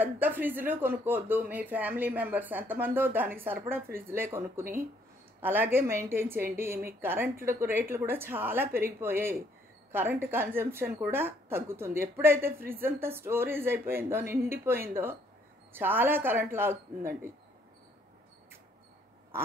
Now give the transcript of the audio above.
పెద్ద ఫ్రిడ్జ్లు కొనుక్కోవద్దు. మీ family members ఎంతమందో దానికి సరిపడా ఫ్రిడ్జ్లే కొనుక్కుని అలాగే మెయింటైన్ చేయండి. మీకు కరెంట్లకు రేట్లు కూడా చాలా పెరిగిపోయాయి. కరెంట్ కన్జంప్షన్ కూడా తగ్గుతుంది. ఎప్పుడైతే ఫ్రిడ్జ్ అంతా స్టోరేజ్ అయిపోయిందో, నిండిపోయిందో, చాలా కరెంట్ లాగుతుందండి.